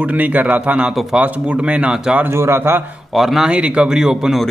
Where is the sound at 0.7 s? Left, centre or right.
Right.